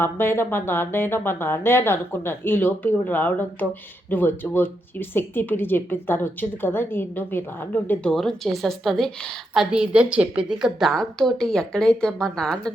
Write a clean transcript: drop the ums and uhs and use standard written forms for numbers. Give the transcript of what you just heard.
అమ్మైనా మా నాన్నైనా మా నాన్నే అని అనుకున్నాను. ఈ లోపు ఈవిడ రావడంతో నువ్వు వచ్చి శక్తి పిన్ని చెప్పింది, తను వచ్చింది కదా నిన్ను మీ నాన్న నుండి దూరం చేసేస్తుంది అది ఇది అని చెప్పింది. ఇంకా దాంతో ఎక్కడైతే మా నాన్న.